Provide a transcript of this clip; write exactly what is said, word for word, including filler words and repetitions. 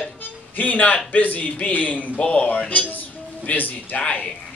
He not busy being born is busy dying.